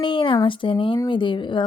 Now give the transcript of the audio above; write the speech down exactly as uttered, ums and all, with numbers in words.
నమస్తే, నేను మీ దేవి.